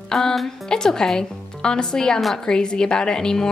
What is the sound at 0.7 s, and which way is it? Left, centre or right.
A woman's voice, centre.